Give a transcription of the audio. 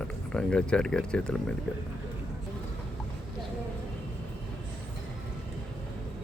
రంగాచారి గారి చేతుల మీదుగా.